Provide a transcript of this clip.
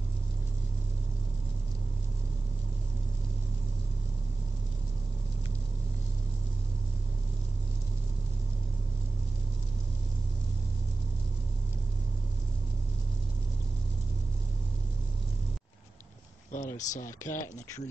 Thought I saw a cat in the tree.